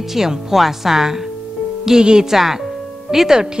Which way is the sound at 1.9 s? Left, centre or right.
Centre.